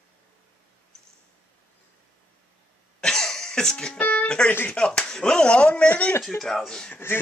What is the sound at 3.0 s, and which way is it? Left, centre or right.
Cough, centre.